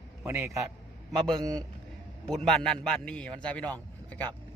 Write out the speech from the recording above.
มื้อนี้ก็มาเบิ่งบุญบ้านนั่นบ้านนี่มันซะพี่น้องนะครับ